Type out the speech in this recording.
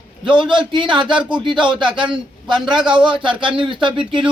जवळजवळ 3000 कोटीचा होता, कारण 15 गावं सरकारने विस्थापित केली.